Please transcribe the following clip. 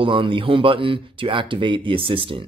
Hold on the home button to activate the assistant.